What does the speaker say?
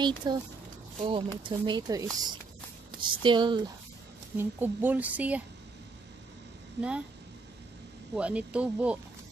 Tomato. Oh, my tomato is still ningkubol siya. Na wa ni tubo.